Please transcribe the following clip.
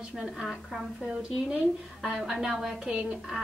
Management at Cranfield Uni. I'm now working at